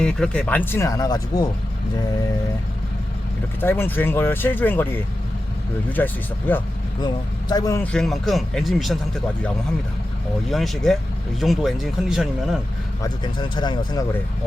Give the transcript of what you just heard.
그렇게 많지는 않아 가지고 이제 이렇게 짧은 주행거리, 실주행거리 유지할 수 있었고요. 그 짧은 주행만큼 엔진 미션 상태도 아주 양호합니다. 이 연식에 이 정도 엔진 컨디션이면은 아주 괜찮은 차량이라고 생각을 해요.